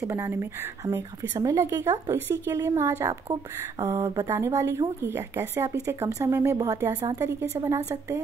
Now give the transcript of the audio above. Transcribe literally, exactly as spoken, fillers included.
बनाने में हमें काफ़ी समय लगेगा। तो इसी के लिए मैं आज आपको बताने वाली हूँ कि कैसे आप इसे कम समय में बहुत ही आसान तरीके से बना सकते हैं।